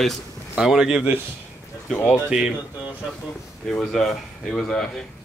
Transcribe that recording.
I want to give this to all team. It was a